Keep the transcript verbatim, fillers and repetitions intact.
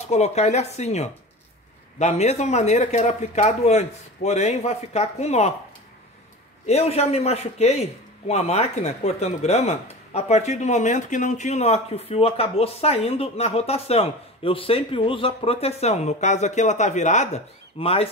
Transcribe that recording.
Colocar ele assim, ó. Da mesma maneira que era aplicado antes, porém vai ficar com nó. Eu já me machuquei com a máquina cortando grama a partir do momento que não tinha o nó, que o fio acabou saindo na rotação. Eu sempre uso a proteção. No caso aqui ela tá virada, mas